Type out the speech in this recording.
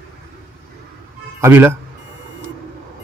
Abila.